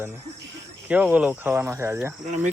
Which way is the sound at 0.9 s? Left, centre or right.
Centre.